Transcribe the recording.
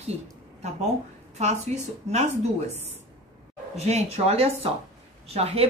Aqui, tá bom? Faço isso nas duas. Gente, olha só, já